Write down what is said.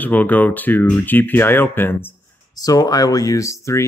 We'll go to GPIO pins. So I will use 3